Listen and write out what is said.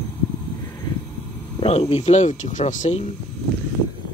Right, we've lowered the crossing.